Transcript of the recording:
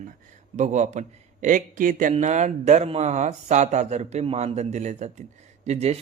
बघू आपण. एक की त्यांना दरमहा 7,000 रुपये मानधन दिले जातील. जे ज्येष्ठ.